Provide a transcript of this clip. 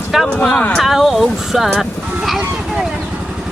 একটা মহা ঔষধ।